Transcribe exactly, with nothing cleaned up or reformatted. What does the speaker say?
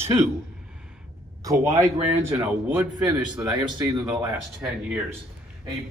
Two Kawai Grands in a wood finish that I have seen in the last ten years. A